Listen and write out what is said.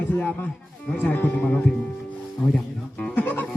ชยามาน้องชายคนหนึ่งมาร้องเพลงเอาอย่างนะ